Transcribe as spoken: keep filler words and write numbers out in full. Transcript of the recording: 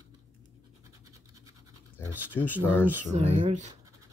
There's two stars for me.